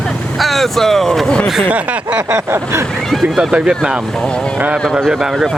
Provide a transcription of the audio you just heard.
เออโซ คิดถึงตอนไปเวียดนามตอนไปเวียดนามแล้วก็